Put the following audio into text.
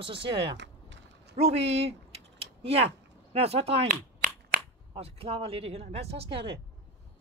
Og så siger jeg, Ruby, ja, hvad så, dreng? Og så klapper lidt i hænderne. Hvad så skal det?